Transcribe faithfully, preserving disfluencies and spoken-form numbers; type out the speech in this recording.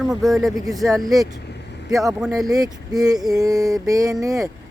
Mı böyle bir güzellik, bir abonelik, bir e, beğeni?